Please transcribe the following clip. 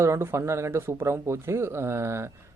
Round ஃபன்னாக எலகண்ட்டு சூப்பராகவும் போச்சு.